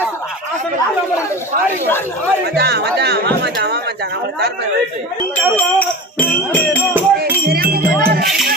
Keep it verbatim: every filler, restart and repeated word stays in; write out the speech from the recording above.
ஆசனத்தில் அமருங்கள். வாருங்கள், வாருங்கள். மச்சான் மச்சான் வா மச்சான் வா மச்சான் நம்மளுக்கு தரப்ப.